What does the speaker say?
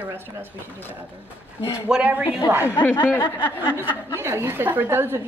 The rest of us, we should do the other. It's whatever you like. You know, you said for those of